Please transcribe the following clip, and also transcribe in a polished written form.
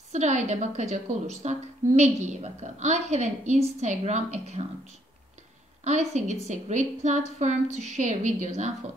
Sırayla bakacak olursak Maggie'ye bakalım. I have an Instagram account. I think it's a great platform to share videos and photos.